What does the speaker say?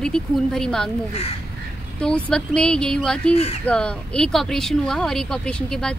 रही थी खून भरी मांग मूवी। तो उस वक्त में यही हुआ कि एक ऑपरेशन हुआ और एक ऑपरेशन के बाद।